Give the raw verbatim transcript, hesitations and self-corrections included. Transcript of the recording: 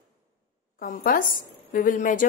Compass. We will measure.